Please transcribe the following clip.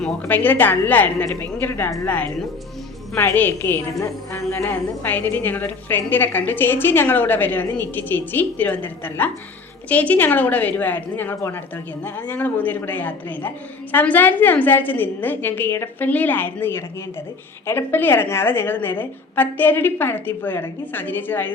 Mock ഭയങ്കര ഡള്ളായിരുന്നു കേട്ടോ, ഭയങ്കര ഡള്ളായിരുന്നു. മഴയൊക്കെ ആയിരുന്നു. അങ്ങനെ അന്ന് ഫൈനലി ഞങ്ങളൊരു ഫ്രണ്ടിനെ കണ്ടു. ചേച്ചി ഞങ്ങളുടെ കൂടെ വരുമായിരുന്നു, നിറ്റി ചേച്ചി, തിരുവനന്തപുരത്തുള്ള ചേച്ചി ഞങ്ങളുടെ കൂടെ വരുമായിരുന്നു. ഞങ്ങൾ പോണടുത്തൊക്കെ എന്ന് ഞങ്ങൾ മൂന്നുപേരും കൂടെ യാത്ര ചെയ്ത സംസാരിച്ച് സംസാരിച്ച് നിന്ന് ഞങ്ങൾക്ക് എടപ്പള്ളിയിലായിരുന്നു ഇറങ്ങേണ്ടത്. ഇടപ്പള്ളി ഇറങ്ങാതെ ഞങ്ങൾ നേരെ പത്തേരടി പാലത്തിൽ പോയി ഇറങ്ങി. സജിനി ചേച്ചി.